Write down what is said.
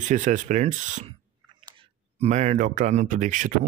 PCS aspirants, मैं doctor आनंद प्रदीक्षित हूँ।